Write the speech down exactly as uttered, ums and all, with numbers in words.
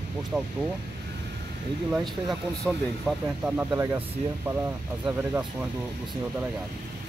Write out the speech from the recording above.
Posto autor, e de lá a gente fez a condução dele, foi apresentado na delegacia para as averiguações do, do senhor delegado.